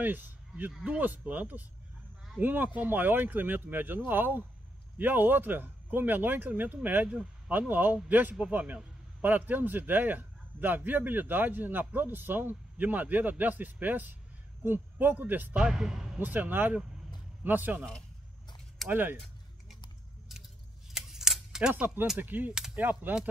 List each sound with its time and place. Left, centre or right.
0.0 s a man's voice: right
7.1 s speech: centre
7.5 s a man's voice: right
15.5 s speech: centre
16.2 s a man's voice: right
18.9 s a man's voice: right
20.9 s keys jangling: centre
21.7 s a man's voice: right